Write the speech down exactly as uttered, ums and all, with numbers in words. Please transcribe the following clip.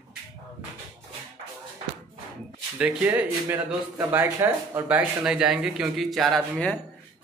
देखिए ये मेरा दोस्त का बाइक है और बाइक से नहीं जाएंगे क्योंकि चार आदमी है।